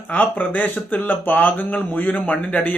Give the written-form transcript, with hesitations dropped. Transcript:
ആ പ്രദേശത്തുള്ള ഭാഗങ്ങൾ മുഴുവനും മണ്ണിന്റെ അടിയിൽ.